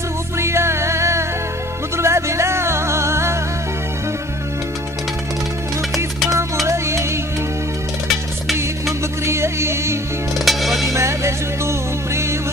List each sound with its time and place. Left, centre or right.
0.4 s music: right
6.6 s music: right
9.2 s music: right
10.4 s music: centre
10.9 s music: right